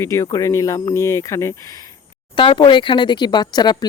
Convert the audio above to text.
Video করে নিলাম, নিয়ে এখানে তারপর এখানে দেখি বাচ্চারা।